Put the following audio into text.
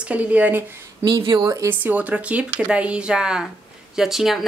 Que a Liliane me enviou esse outro aqui, porque daí já tinha.